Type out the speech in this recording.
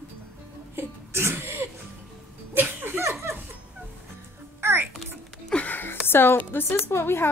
Alright. So this is what we have.